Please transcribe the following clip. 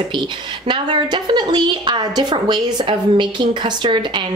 Now there are definitely different ways of making custard and